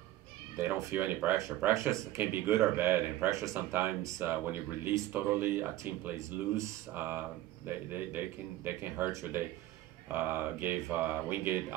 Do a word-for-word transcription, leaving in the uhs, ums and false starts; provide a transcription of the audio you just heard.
They don't feel any pressure. Pressure can be good or bad, and pressure sometimes uh, when you release totally, a team plays loose. Uh, they, they, they can they can hurt you. They uh, gave uh, Wingate.